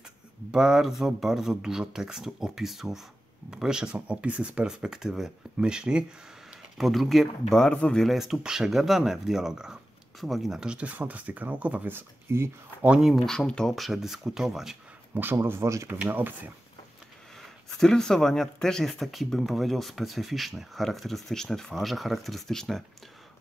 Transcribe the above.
Bardzo, bardzo dużo tekstu, opisów. Po pierwsze są opisy z perspektywy myśli, po drugie bardzo wiele jest tu przegadane w dialogach. Z uwagi na to, że to jest fantastyka naukowa, więc i oni muszą to przedyskutować. Muszą rozważyć pewne opcje. Styl rysowania też jest taki, bym powiedział, specyficzny. Charakterystyczne twarze, charakterystyczne